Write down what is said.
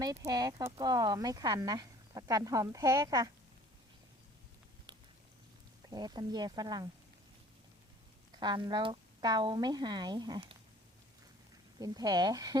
ไม่แพ้เขาก็ไม่คันนะผักกาดหอมแพ้ค่ะ แพ้ตำแยฝรั่ง คันแล้วเกาไม่หายค่ะ เป็นแผล